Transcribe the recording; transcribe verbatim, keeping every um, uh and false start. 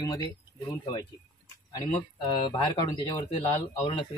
मध्ये बुडवून ठेवायची आणि मग अ, बाहेर काढून त्याच्यावरती लाल आवरण असतं.